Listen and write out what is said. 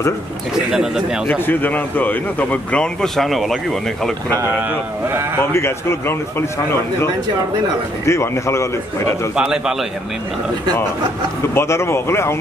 हजुर, 100 जना जति आउँछ। 100 जना त होइन, तपाईँ ग्राउन्ड पो सानो होला कि भन्ने खालको कुरा भइरहेको छ। Public high school ground यसपालि सानो हुन्छ, त्यही भन्ने खालको अहिले भइरहेको छ। पालै पालो हेर्ने नि त। त्यो बजारमा भएकोले आउनु।